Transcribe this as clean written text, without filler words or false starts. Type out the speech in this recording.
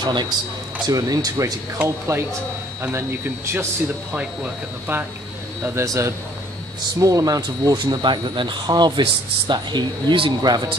To an integrated cold plate, and then you can just see the pipe work at the back. There's a small amount of water in the back that then harvests that heat using gravity.